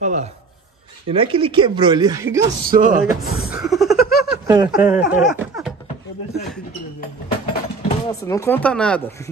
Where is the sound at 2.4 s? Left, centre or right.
Right.